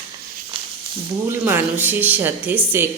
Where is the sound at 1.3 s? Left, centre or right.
Centre.